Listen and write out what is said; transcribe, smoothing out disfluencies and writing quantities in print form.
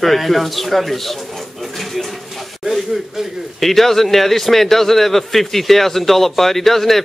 And on strawberries. Very good, very good. He doesn't, now this man doesn't have a $50,000 boat. He doesn't have